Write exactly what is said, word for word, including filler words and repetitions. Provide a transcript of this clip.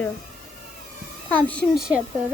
Tamam, şimdi şey yapıyorum.